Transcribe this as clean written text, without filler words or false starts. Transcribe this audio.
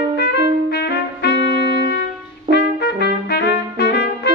(no speech)